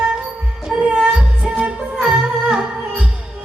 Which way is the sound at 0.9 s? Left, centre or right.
Right.